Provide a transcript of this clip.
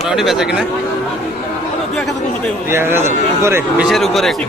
মোটামুটি বেচা কিনা 2000 উপরে, 20-এর উপরে একটু।